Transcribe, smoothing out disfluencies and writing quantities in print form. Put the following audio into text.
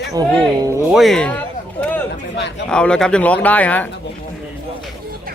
โอ้โห เอาแล้วครับยังล็อกได้ฮะ